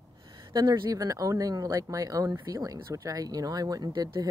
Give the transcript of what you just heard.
Then there's even owning, like, my own feelings, which I went and did to him.